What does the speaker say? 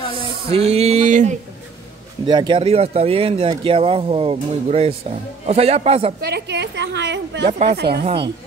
Sí. De aquí arriba está bien, de aquí abajo muy gruesa. O sea, ya pasa. Pero es que esta, ajá, es un pedazo Ya pasa, ajá. Así.